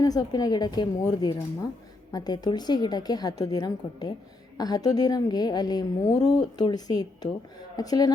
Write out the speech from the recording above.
ಸೊಪ್ಪಿನ ಗಿಡಕ್ಕೆ 3 ದಿರಮ್ ಮತ್ತು ತುಳಸಿ ಗಿಡಕ್ಕೆ 10 ದಿರಮ್ ಕೊಟ್ಟೆ. ಆ 10 ದಿರಮ್ಗೆ ಅಲ್ಲಿ 3 ತುಳಸಿ ಇತ್ತು ಆ್ಯಕ್ಚುಲಿ.